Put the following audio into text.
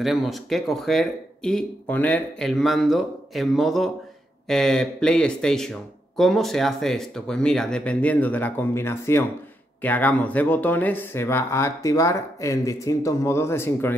Tendremos que coger y poner el mando en modo PlayStation. ¿Cómo se hace esto? Pues mira, dependiendo de la combinación que hagamos de botones, se va a activar en distintos modos de sincronización.